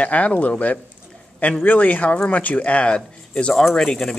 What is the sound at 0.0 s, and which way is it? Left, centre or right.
Speech, left.